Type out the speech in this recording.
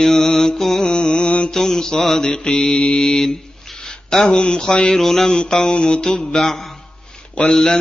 إن كنتم صادقين. أهم خير أم قوم تبع؟